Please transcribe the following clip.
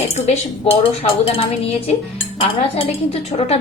একটু বেশ বড় সাবুদানা আমি নিয়েছি, আপনারা চাইলে কিন্তু ছোটটা।